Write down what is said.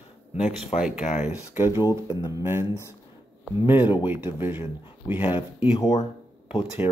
Next fight, guys, scheduled in the men's middleweight division, we have Ihor Potieria.